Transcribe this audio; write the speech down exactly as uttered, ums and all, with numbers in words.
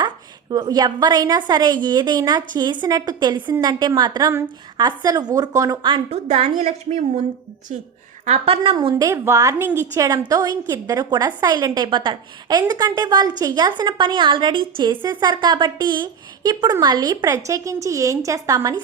ఎవరైనా సరే ఏదైనా చేసినట్టు తెలిసిందంటే మాత్రం అస్సలు ఊరుకోను అంటూ ధాన్యలక్ష్మి ముంచి అపర్ణ ముందే వార్నింగ్ ఇచ్చేయడంతో ఇంకిద్దరు కూడా సైలెంట్ అయిపోతారు. ఎందుకంటే వాళ్ళు చేయాల్సిన పని ఆల్రెడీ చేసేసారు కాబట్టి ఇప్పుడు మళ్ళీ ప్రత్యేకించి ఏం చేస్తామని.